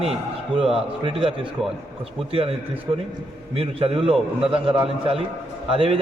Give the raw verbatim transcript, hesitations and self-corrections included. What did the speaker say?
స్ఫూ స్పిరిట్గా తీసుకోవాలి, ఒక స్ఫూర్తిగా తీసుకొని మీరు చదువులో ఉన్నతంగా రాణించాలి. అదేవిధంగా.